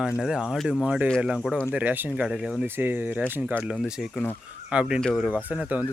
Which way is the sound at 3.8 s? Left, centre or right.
Centre.